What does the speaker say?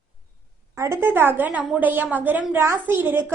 அடுத்ததாக நம்முடைய மகரம் ராசியில் இருக்க